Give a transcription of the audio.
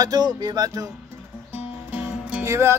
Viva tú, viva tú. Viva.